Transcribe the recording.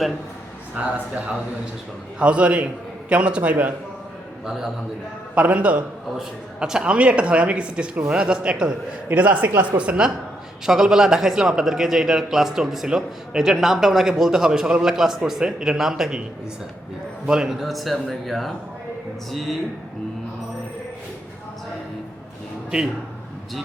Sir, আজকে house wiring শেষ করলাম। হাউস ওয়ারিং কেমন হচ্ছে ভাইবা? ভালো, আলহামদুলিল্লাহ। পারবেন তো? অবশ্যই। আচ্ছা, আমি একটা ধরে আমি কিছু টেস্ট করবো না, জাস্ট একটা। এটা যে আজকে ক্লাস করছেন না, সকালবেলা দেখাইছিলাম আপনাদেরকে যে এটার ক্লাস চলতেছিল, এটার নামটা ওনাকে বলতে হবে। সকালবেলা ক্লাস করছে, এটার নামটা কি? জি স্যার, জি। বলেন। এটা হচ্ছে আপনার গিয়া জি জি টি। জি।